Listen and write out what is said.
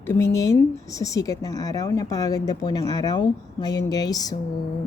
Tumingin sa sikat ng araw. Napakaganda po ng araw ngayon, guys. So,